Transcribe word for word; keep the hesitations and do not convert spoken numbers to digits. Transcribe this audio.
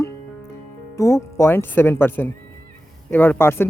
Two point seven percent. এবার percent.